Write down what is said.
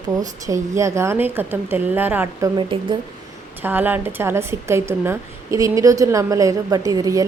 Post చెయ్యగానే కథం తెల్లార ఆటోమేటిక్గా చాలా అంటే చాలా సిక్ అవుతున్నా. ఇది ఇన్ని రోజులు నమ్మలేదు, బట్ ఇది రియల్.